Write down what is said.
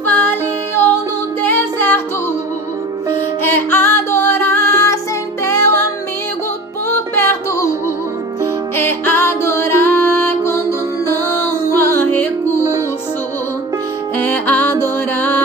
Vale ou no deserto, é adorar sem teu amigo por perto, é adorar quando não há recurso, é adorar.